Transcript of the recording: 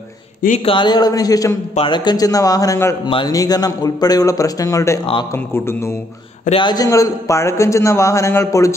ഈ കാലയളവിന് ശേഷം പഴക്കം ചെന്ന വാഹനങ്ങൾ മലിനീകരണം ഉൾപ്പെടെയുള്ള പ്രശ്നങ്ങളുടെ ആക്കം കൂട്ടുന്നു. രാജ്യങ്ങളിൽ പഴക്കം ചെന്ന വാഹനങ്ങൾ പൊളിച്ച്.